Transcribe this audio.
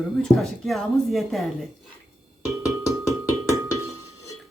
3 kaşık yağımız yeterli.